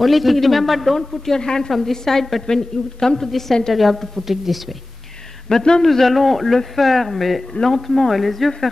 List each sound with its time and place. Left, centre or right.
0.0 s a man's voice: centre
1.7 s a man's voice: centre
5.5 s a man's voice: left
5.8 s a man's voice: centre